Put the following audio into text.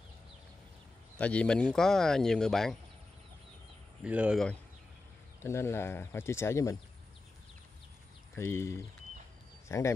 Tại vì mình cũng có nhiều người bạn bị lừa rồi, cho nên là họ chia sẻ với mình. Thì sẵn đây.